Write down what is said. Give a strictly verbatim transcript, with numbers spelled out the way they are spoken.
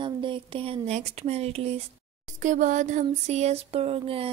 हम देखते हैं next merit list. इसके बाद हम C S programme.